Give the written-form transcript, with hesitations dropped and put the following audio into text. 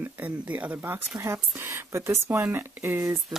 In the other box perhaps, but this one is the